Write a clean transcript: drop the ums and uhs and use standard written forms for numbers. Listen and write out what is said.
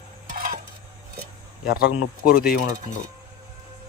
ఎర్రగా నొప్పి కొరుకు తెయ్యమన్నట్టుండవు.